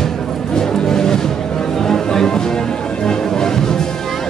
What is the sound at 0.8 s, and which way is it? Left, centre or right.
Music, centre.